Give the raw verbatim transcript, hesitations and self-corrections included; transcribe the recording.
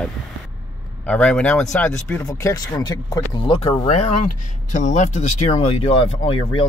All right, we're now inside this beautiful Kicks. We're gonna take a quick look around. To the left of the steering wheel, you do have all your real